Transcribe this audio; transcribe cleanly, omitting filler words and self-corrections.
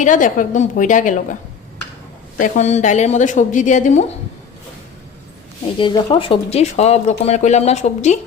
এটা দেখো একদম ভইরা গেল গা। তো এখন ডালের মধ্যে সবজি দিয়ে দিমু। এই যে দেখো সবজি সব রকমের কইলাম না সবজি।